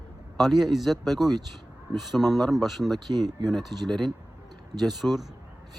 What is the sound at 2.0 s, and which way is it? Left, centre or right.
Speech, centre.